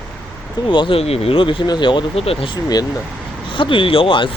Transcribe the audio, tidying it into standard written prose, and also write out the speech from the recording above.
조금 와서 여기 유럽에 있으면서 영어 좀 썼더니 다시 좀 옛날 하도 영어 안.